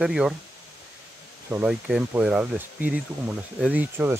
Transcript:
Interior. Solo hay que empoderar el espíritu, como les he dicho.